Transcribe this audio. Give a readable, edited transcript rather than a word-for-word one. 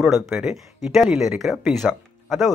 ஊரோட பேர் இத்தாலியில் இருக்கிற பீஸா. அதாவது.